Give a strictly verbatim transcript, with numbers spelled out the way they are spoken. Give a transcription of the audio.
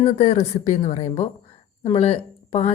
ഇന്നത്തെ റെസിപ്പി എന്ന് പറയുമ്പോൾ നമ്മൾ പാ.